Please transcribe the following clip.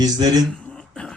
Bizlerin.